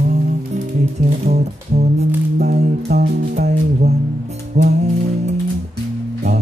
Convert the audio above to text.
ให้เธออดทนไม่ต้องไปหวั่นไหว